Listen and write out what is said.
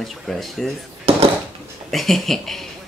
Much brushes.